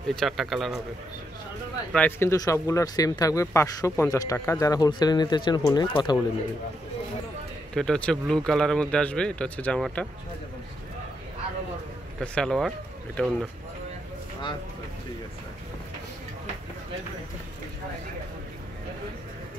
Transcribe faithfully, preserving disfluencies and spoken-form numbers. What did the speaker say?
এই চারটা কালার হবে। প্রাইস কিন্তু সবগুলোর সেম থাকবে পাঁচশো পঞ্চাশ টাকা। যারা হোলসেলে নিতে চান ফোনে কথা বলে নেবেন। তো এটা হচ্ছে ব্লু কালারের মধ্যে আসবে, এটা হচ্ছে জামাটা, এটা সালোয়ার, এটা ওড়না। আচ্ছা ঠিক আছে।